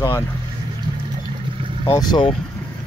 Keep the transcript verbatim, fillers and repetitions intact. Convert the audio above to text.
On. Also,